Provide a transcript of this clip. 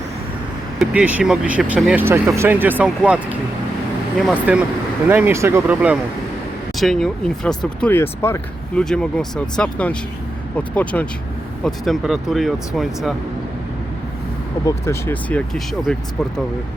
Piesi mogli się przemieszczać, to wszędzie są kładki. Nie ma z tym najmniejszego problemu. W cieniu infrastruktury jest park. Ludzie mogą sobie odsapnąć, odpocząć od temperatury i od słońca. Obok też jest jakiś obiekt sportowy.